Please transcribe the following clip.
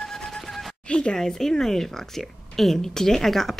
Hey guys, 89 Fox here, and today I got a